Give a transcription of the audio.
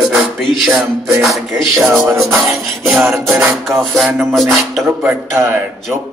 Baby champagne के shower में, यार तेरे का फैन मिनिस्टर बैठा है जो।